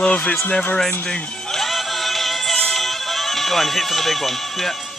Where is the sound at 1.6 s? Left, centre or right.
Centre.